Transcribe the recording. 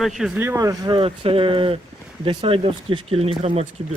Речі, зліва ж це Десайдовські шкільні громадські.